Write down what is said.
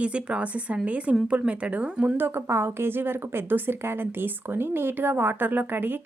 Easy process అండి, simple method. ముందు ఒక పావు కేజీ వరకు పెద్ద ఉసిరికాయలను తీసుకొని నీట్గా వాటర్లో కడిగి.